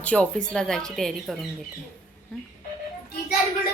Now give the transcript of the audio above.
ऑफिसला जायची तयारी करून घेते.